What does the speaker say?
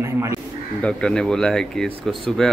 Doctor ने बोला है कि इसको सुबह।